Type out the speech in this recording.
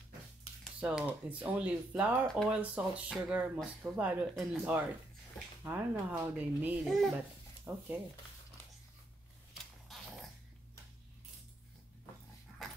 So it's only flour, oil, salt, sugar, muscovado, and lard. I don't know how they made it, but okay.